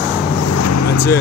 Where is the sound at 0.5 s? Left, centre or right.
Left.